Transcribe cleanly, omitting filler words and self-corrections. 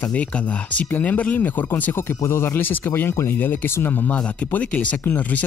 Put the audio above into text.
Década. Si planean verle, el mejor consejo que puedo darles es que vayan con la idea de que es una mamada, que puede que les saque unas risas.